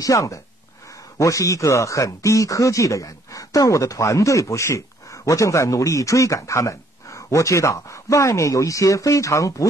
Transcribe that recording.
象的。我是一个很低科技的人，但我的团队不是。我正在努力追赶他们。我知道外面有一些非常不。